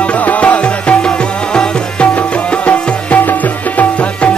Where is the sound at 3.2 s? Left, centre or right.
Left.